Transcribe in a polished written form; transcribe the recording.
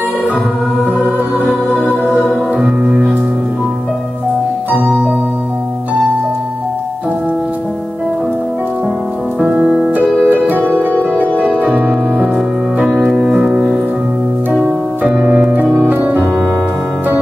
(no speech)